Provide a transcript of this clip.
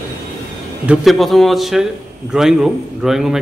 ঢুকতে প্রথমে হচ্ছে drawing room. Drawing রুমে।